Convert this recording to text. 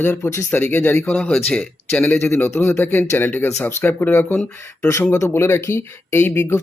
2025 তারিখে জারি করা হয়েছে। চ্যানেলে যদি নতুন হয়ে থাকেন, চ্যানেলটিকে সাবস্ক্রাইব করে রাখুন। প্রসঙ্গত বলে রাখি, এই বিজ্ঞপ্তি।